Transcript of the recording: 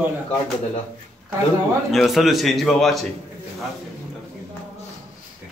کارت بدله. یو سلو CNG به واچي.